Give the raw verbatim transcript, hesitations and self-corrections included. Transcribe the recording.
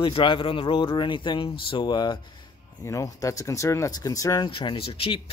Drive it on the road or anything, so uh, you know, that's a concern, that's a concern. Trannies are cheap.